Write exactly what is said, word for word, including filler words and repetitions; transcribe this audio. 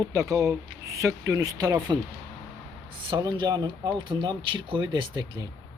Mutlaka o söktüğünüz tarafın salıncağının altından kirkoyu destekleyin.